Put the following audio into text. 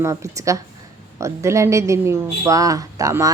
మా పిచ్చుక. వద్దులేండి దీన్ని, బా.